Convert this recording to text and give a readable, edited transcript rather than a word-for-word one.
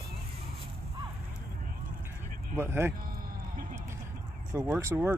But hey, if it works, it works.